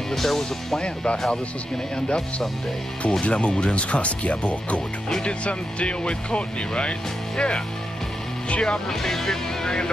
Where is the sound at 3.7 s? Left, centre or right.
Left.